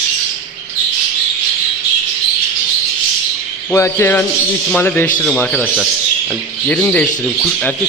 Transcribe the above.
Bu erkeği ben büyük ihtimalle değiştiririm arkadaşlar. Yani yerini değiştiririm. Kuş erkek.